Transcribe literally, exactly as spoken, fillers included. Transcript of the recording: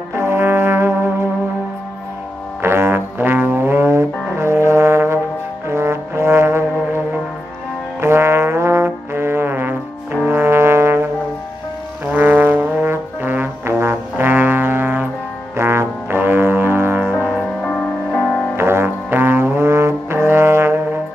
(no speech)